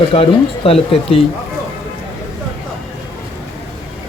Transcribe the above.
ക്കാരും സ്ഥലത്തെത്തി.